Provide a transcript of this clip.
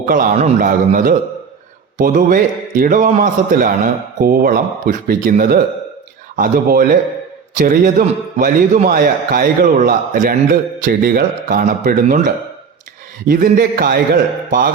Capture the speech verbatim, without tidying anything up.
പൂക്കളാണ് ഉണ്ടാകുന്നത്. പൊതുവെ ഇടവമാസത്തിലാണ് കൂവളം പുഷ്പിക്കുന്നത്. അതുപോലെ ചെറിയതും വലിയതുമായ കായ്കളുള്ള രണ്ട് ചെടികൾ കാണപ്പെടുന്നുണ്ട്. ഇതിന്റെ കായ്കൾ പാക.